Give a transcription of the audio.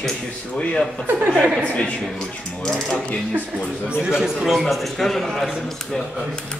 Чаще всего я подставляю, подсвечиваю вручную, а так я не использую. Мне кажется, скромности, скажем.